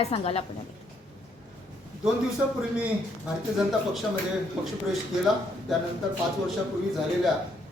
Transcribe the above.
काय सांगाल आपण? 2 दिवसापूर्वी मी भारतीय जनता पक्षामध्ये पक्षप्रवेश केला. त्यानंतर 5 वर्षापूर्वी झालेल्या